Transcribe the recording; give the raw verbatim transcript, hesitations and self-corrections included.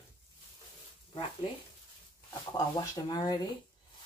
Broccoli. I, I washed them already.